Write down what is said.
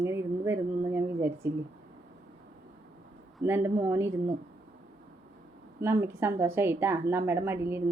ഇങ്ങനെ ഇരുന്ന് തരുന്നെന്ന് ഞാൻ വിചാരിച്ചില്ലേ. ഇന്ന് എന്റെ മോനിരുന്നു. ഇന്ന് അമ്മയ്ക്ക് സന്തോഷമായിട്ടാ. ഇന്ന് അമ്മയുടെ മടിയിലിരുന്ന്.